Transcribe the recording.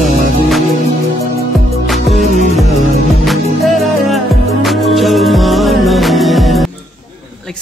Like.